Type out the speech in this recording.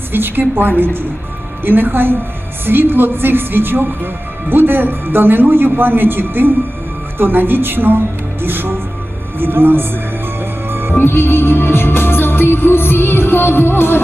Свічки пам'яті, і нехай світло цих свічок буде даниною пам'яті тим, хто навічно пішов від нас. Ніч за тих усіх, кого.